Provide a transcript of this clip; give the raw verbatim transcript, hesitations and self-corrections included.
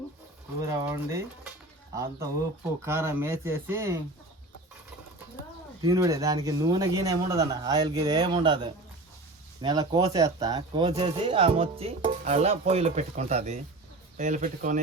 కూర వండి అంత ఉప్పు కారం వేసేసి తినుడే. దానికి నూనె గీనె ఏముండదు అన్న, ఆయిల్ గీనె ఏముండదు. నెల కోసేస్తా, కోసేసి ఆ మొచ్చి అలా పొయ్యిలో పెట్టుకుంటుంది. పొయ్యిలో పెట్టుకొని.